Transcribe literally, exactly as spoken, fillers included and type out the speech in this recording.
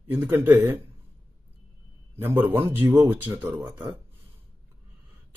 ఎందుకంటే number one GO వచ్చిన తరువాత.